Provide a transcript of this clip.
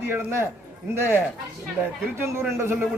இந்த இந்த திருச்செந்தூர் என்று சொல்லக்கூடிய.